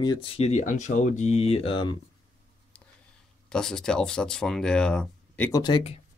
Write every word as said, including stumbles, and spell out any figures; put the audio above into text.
Mir jetzt hier die anschaue, die, ähm, das ist der Aufsatz von der Ecotec.